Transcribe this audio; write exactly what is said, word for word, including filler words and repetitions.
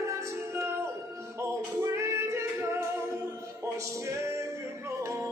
Us know, or where to go, or stay.